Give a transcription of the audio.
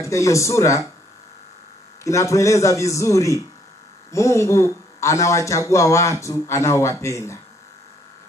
Katika hiyo sura inatueleza vizuri Mungu anawachagua watu anaowapenda.